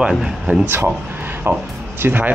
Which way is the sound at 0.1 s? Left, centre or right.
Centre.